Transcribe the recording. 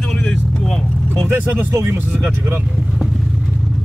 Idemo ide ovamo. Ovde sad na slog ima se zakači, garantno.